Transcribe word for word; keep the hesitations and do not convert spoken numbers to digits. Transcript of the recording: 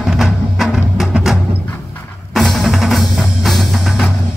(no speech)